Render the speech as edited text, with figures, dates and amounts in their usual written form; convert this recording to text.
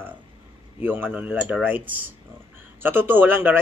Yung ano nila, the rights. Sa totoo lang, the